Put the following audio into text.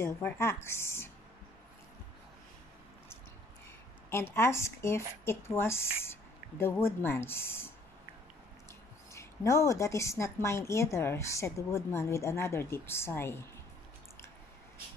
Silver axe, and asked if it was the woodman's. "No, that is not mine either," said the woodman with another deep sigh.